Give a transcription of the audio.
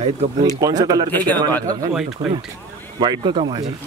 कौन सा कलर का शेरवानी था? वाइट। वाइट का काम आएगा।